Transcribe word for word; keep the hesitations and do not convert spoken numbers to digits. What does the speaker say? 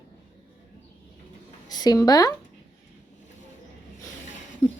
Simba.